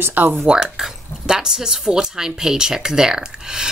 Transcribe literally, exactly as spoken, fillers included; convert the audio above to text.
of work. That's his full-time paycheck there.